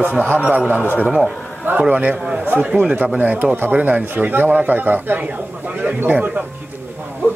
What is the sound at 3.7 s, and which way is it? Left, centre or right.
A man's voice, right.